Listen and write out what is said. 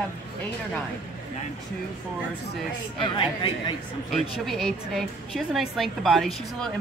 Have 8 or 9? 9, 2, 4, 6, 8. 8, 8, 8. She'll be 8 today. She has a nice length of body. She's a little